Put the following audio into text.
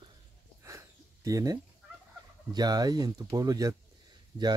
¿Tienen? ¿Ya hay en tu pueblo? ¿Ya